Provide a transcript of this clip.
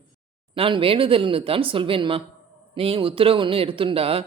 நான் வேண்டுதல்னு தான் சொல்வேன்மா. நீ உத்தரவுன்னு எடுத்துண்டா.